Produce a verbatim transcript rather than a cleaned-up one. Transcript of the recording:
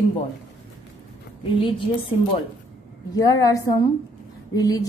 Symbol. Religious symbol. Here are some religious.